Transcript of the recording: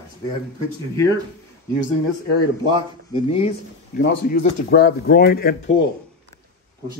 So they have you pinched in here, using this area to block the knees. You can also use this to grab the groin and pull. Push.